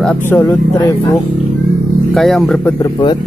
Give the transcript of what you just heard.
Absolute Revoke kayak berbet-berbet.